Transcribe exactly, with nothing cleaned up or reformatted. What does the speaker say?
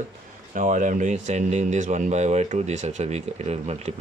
Now what I am doing, sending this one by y to this side, so we it will multiply.